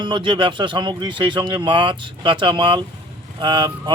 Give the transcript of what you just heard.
যে ব্যবসা সামগ্রী, সেই সঙ্গে মাছ, কাঁচামাল।